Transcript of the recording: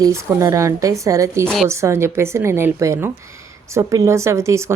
తీసుకున్నారా అంటే సరే తీసుకొస్తా అని చెప్పేసి నేను వెళ్ళిపోయాను. సో పిల్లోస్ అవి తీసుకుని.